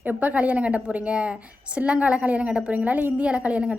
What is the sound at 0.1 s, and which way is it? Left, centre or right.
A woman's voice, right.